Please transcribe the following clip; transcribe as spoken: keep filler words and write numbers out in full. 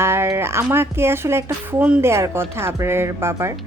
আর আমাকে আসলে একটা ফোন দেওয়ার কথা আবরারের বাবার।